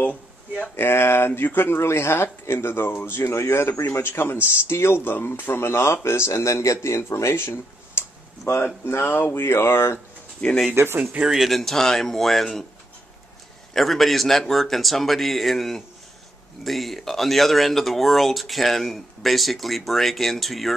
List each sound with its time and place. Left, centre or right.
0.0 s speech: left
0.7 s speech: left
1.9 s speech: left
8.5 s speech: left
8.8 s speech: left
10.4 s speech: left
10.8 s speech: right
11.2 s speech: centre
13.7 s speech: centre